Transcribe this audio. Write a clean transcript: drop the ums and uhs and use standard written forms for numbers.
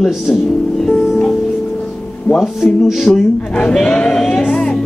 Listen. Wàá finú ṣoyún.